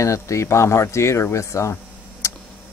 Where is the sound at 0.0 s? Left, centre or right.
Left.